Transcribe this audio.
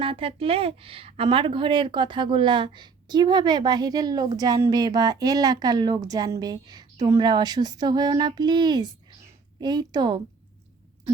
না থাকলে আমার ঘরের কথাগুলা কিভাবে বাহিরের লোক জানবে বা এলাকার লোক জানবে? তোমরা অসুস্থ হয়েও না প্লিজ। এই তো।